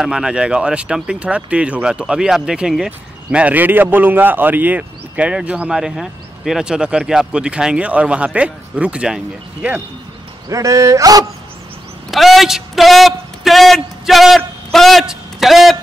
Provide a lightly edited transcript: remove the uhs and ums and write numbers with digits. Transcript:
माना जाएगा और स्टंपिंग थोड़ा तेज होगा। तो अभी आप देखेंगे, मैं रेडी अब बोलूँगा और ये कैडेट जो हमारे हैं 13-14 करके आपको दिखाएंगे और वहाँ पे रुक जाएंगे, ठीक है। Ready up. 1 2 3 4 5 6।